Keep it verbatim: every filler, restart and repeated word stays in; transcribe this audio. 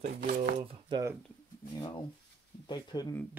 They give that, you know, they couldn't.